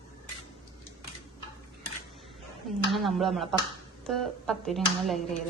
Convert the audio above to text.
ഇങ്ങനെ നമ്മൾ നമ്മളെ 10 പത്തിരി ഇങ്ങനെ ലെയർ ചെയ്ത്.